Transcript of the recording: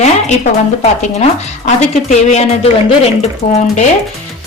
இப்போ வந்து பார்த்தீங்கன்னா அதுக்கு தேவையானது வந்து 2 பூண்டு,